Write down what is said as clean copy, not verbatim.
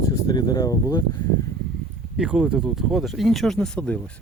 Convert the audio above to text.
Ці старі дерева були. І коли ти тут ходиш, і нічого ж не садилося.